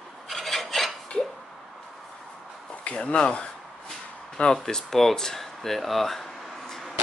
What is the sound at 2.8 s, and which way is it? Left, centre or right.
Speech, left.